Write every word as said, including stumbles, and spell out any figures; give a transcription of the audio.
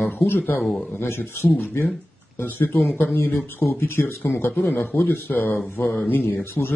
Хуже того, значит, в службе святому Корнилию Псково-Печерскому, который находится в Минеях служебных.